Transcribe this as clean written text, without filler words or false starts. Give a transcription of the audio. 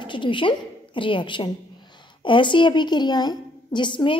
Substitution reaction, ऐसी अभिक्रियाएं जिसमें।